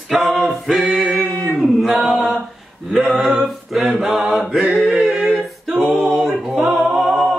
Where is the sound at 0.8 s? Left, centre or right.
Right.